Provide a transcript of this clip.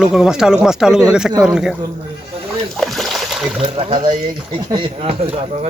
মাছটা আলুক, মাছটা আলুক, ওকে থাকতে পারবেন। এই ঘরে রাখা যায়।